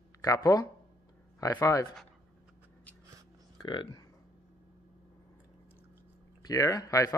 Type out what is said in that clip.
Capo, high five. Good. Pierre, high five.